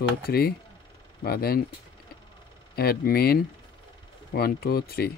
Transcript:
2 3، بعدين admin 1 2 3.